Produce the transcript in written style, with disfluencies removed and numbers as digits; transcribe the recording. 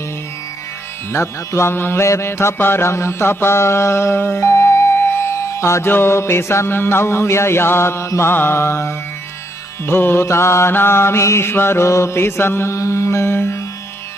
न त्वं वेत्थ परं तप। अजोऽपि सन्नव्ययात्मा भूतानामीश्वरोऽपि सन्।